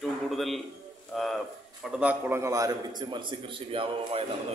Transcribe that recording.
ഏറ്റവും കൂടുതൽ പടുതാക്കുളങ്ങൾ ആരംഭിച്ച് മത്സ്യകൃഷി വ്യാപകമായി നടന്നു.